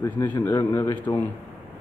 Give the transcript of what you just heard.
Sich nicht in irgendeine Richtung.